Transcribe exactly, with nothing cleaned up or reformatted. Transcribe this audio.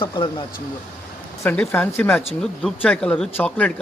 Colour matching అండి, fancy matching, dhoop చాయ్ colour, chocolate.